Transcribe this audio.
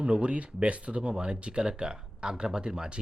নগরীর ব্যস্ততম বাণিজ্যিক এলাকা আগ্রাবাদের মাঝে।